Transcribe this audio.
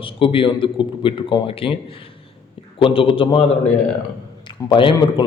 ஸ்கூபியை வந்து கூப்பிட்டு போயிட்டுருக்கோம் வாக்கிங். கொஞ்சம் கொஞ்சமாக அதனுடைய பயம் இருக்கும்.